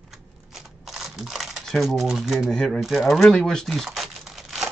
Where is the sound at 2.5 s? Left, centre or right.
Centre.